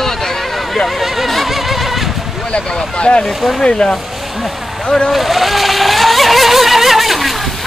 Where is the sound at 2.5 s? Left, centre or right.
Left.